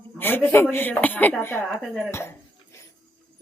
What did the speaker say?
वय कसं बघितलं आता आता आता जरा.